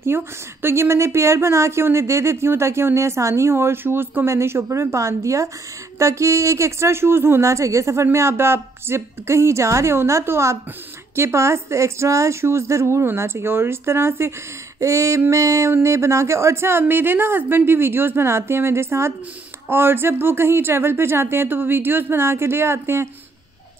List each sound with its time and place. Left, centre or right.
0.0 s a woman's voice: right
4.3 s a woman's voice: right
14.8 s female singing: right
15.7 s a woman's voice: right